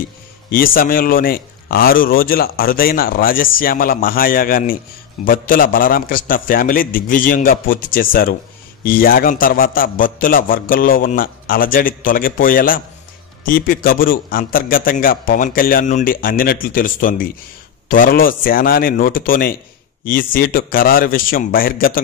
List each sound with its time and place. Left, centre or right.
0.5 s a man's voice: left